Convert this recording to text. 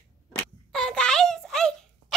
Guys, I